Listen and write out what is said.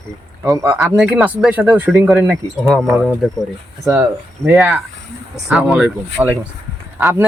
ও, আপনি কি মাসুদ ভাইয়ের সাথে শুটিং করেন নাকি? হ্যাঁ, মাঝে মধ্যে করি। আচ্ছা ভাইয়া, আসসালামু আলাইকুম। ওয়ালাইকুম আসসালাম। আপনি।